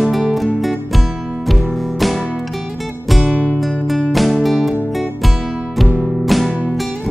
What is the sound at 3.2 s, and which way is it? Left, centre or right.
Music, right.